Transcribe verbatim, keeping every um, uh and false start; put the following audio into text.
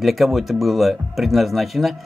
Для кого это было предназначено?